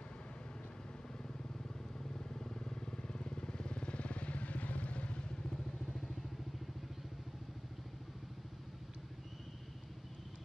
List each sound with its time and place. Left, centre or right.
2.1 s vehicle: centre